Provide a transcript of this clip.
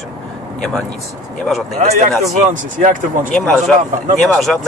Nie ma nic, nie ma żadnej destynacji. A jak to włączyć? Jak to włączyć? Nie ma, Może mapa. No proszę. nie ma żadnej.